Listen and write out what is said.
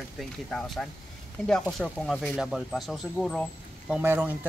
20,000. Hindi ako sure kung available pa. So siguro kung merong